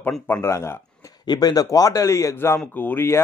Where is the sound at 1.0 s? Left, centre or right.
Left.